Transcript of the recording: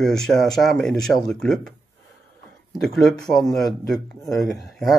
Samen in dezelfde club. De club van de